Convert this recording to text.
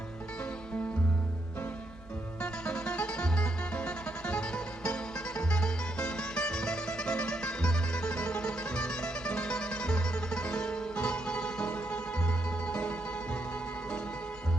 (no speech)